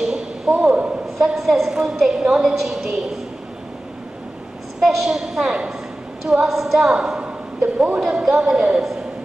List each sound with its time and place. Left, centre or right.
0.0 s a sound: centre
1.2 s a woman's voice: centre
4.7 s a woman's voice: centre
6.8 s a woman's voice: centre